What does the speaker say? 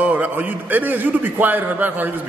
Oh, you, it is. You do be quiet in the background. You just be.